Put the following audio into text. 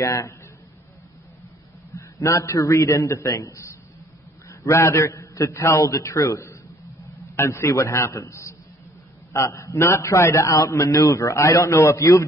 Not to read into things. Rather, to tell the truth and see what happens. Not try to outmaneuver. I don't know if you've